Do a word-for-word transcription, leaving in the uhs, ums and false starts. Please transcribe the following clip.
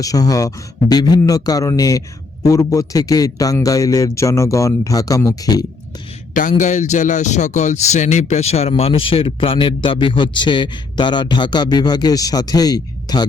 সহ বিভিন্ন কারণে পূর্ব থেকেই টাঙ্গাইলের জনগণ ঢাকামুখী। টাঙ্গাইল জেলার সকল শ্রেণী পেশার মানুষের প্রাণের দাবি হচ্ছে তারা ঢাকা বিভাগের সাথেই থাকবে।